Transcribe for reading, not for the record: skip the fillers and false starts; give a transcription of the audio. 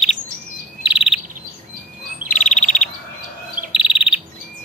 (no speech)